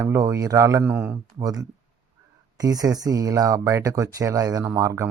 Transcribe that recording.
ఈ రాళ్లను తీసేసి ఇలా బయటకు వచ్చేలా ఏదైనా మార్గం.